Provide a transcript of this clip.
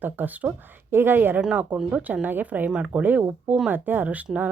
ತಕ್ಕಷ್ಟು. ಈಗ ಎರಡನ್ನ ಹಾಕ್ಕೊಂಡು ಚೆನ್ನಾಗಿ ಫ್ರೈ ಮಾಡ್ಕೊಳ್ಳಿ. ಉಪ್ಪು ಮತ್ತು ಅರಿಶಿನ.